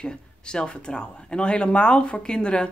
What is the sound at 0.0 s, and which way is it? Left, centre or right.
Speech, centre.